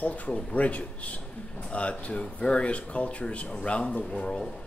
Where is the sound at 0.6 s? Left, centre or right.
Left.